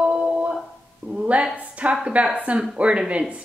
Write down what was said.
Let's talk about some ornaments.